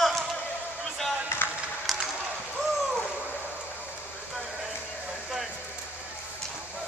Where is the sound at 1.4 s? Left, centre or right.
Left.